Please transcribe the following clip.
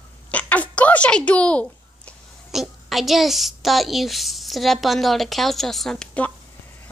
Of course I do. I just thought you slept under the couch or something.